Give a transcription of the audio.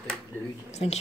Thank you.